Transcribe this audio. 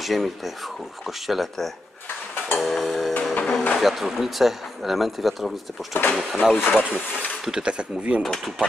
Ziemi, tutaj w kościele te wiatrownice, elementy wiatrownicy, poszczególne kanały. Zobaczmy, tutaj tak jak mówiłem, o tu